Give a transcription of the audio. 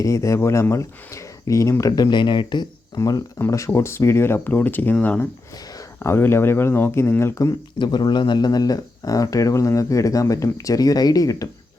ഇതേപോലെ നമ്മൾ ഗ്രീനും റെഡും ലൈനായിട്ട് നമ്മൾ നമ്മുടെ ഷോർട്സ് വീഡിയോയിൽ അപ്ലോഡ് ചെയ്യുന്നതാണ്. ആ ഒരു ലെവലുകൾ നോക്കി നിങ്ങൾക്കും ഇതുപോലുള്ള നല്ല നല്ല ട്രേഡുകൾ നിങ്ങൾക്ക് എടുക്കാൻ പറ്റും. ചെറിയൊരു ഐഡിയ കിട്ടും.